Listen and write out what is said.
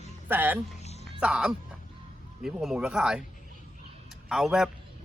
130,000นี่ผมขโมยมาขาย เอาแบบ